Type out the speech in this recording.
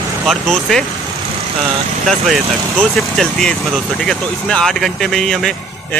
और 2 से 10 बजे तक, 2 शिफ्ट चलती है इसमें दोस्तों, ठीक है। तो इसमें 8 घंटे में ही हमें